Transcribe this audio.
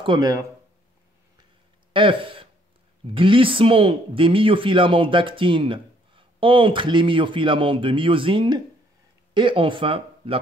Sarcomère. F. Glissement des myofilaments d'actine entre les myofilaments de myosine. Et enfin, la